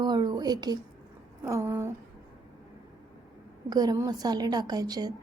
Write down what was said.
हळूहळू एक एक गरम मसाले टाकायचे आहेत.